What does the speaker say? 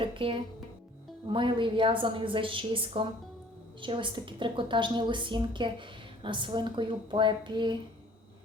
Милий в'язаний зайчиськом. Ще ось такі трикотажні лосінки з свинкою Пепі.